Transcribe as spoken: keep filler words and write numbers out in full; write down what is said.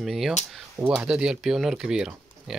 ثمانية، وواحدة ديال بيونير كبيرة.